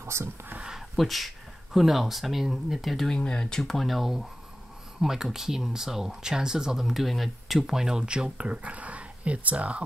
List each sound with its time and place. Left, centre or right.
0.0 s speech: right
0.7 s speech: centre
3.1 s speech: centre
3.7 s speech: centre; by 9.8 s right